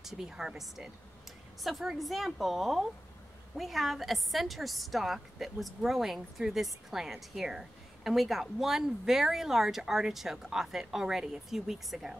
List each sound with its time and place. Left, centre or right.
0.0 s a woman's voice: centre